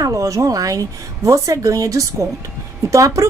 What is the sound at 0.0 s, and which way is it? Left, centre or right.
A woman's voice, right.